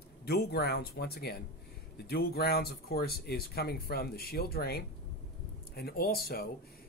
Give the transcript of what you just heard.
Dual grounds, once again. The dual grounds, of course, is coming from the shield drain and also